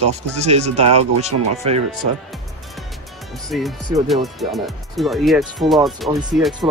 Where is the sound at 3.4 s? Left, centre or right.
Centre.